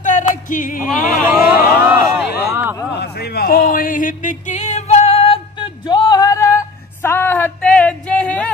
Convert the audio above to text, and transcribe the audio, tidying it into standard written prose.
رکي. پوئين هڏڪي وقت جوهر ساهه تي جنهن.